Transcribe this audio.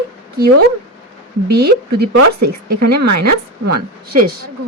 cube b to the power 6, এখানে -1, শেষ।